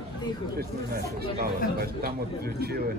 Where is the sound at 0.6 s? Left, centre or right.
Right.